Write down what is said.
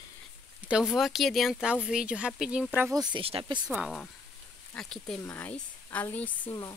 Então, vou aqui adiantar o vídeo rapidinho pra vocês, tá, pessoal? Ó, aqui tem mais. Ali em cima, ó.